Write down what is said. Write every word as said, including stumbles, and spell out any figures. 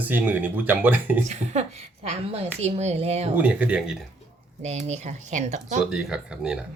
สี่มื้อนี่บูจำบ่ได้ สามมือสี่มือแล้ว อู้เนี่ยก็แดงอีก แดงนี่ค่ะ แขนตะก๊อก สวัสดีครับครับนี่นะ